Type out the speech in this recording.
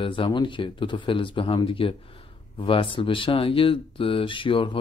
زمانی که دو تا فلز به هم دیگه وصل بشن، یه شیارهای.